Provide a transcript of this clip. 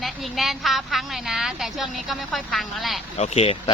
หญิงแดนพาพังหน่อยนะ แต่ช่วงนี้ก็ไม่ค่อยพังแล้วแหละ โอเค